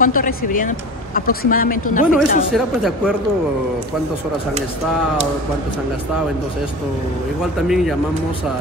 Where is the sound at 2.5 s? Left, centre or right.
Centre.